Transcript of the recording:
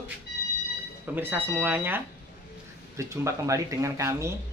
Pemirsa semuanya, berjumpa kembali dengan kami.